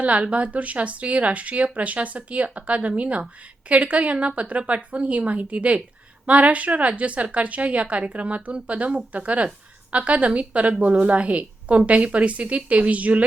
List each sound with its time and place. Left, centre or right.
0.0 s speech: right